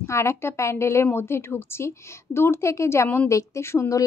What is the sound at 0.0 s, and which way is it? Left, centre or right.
A woman's voice, left.